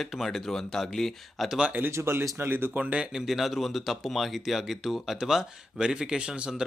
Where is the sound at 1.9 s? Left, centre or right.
Right.